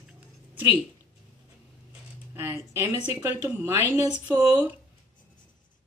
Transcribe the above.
3 and m is equal to minus 4.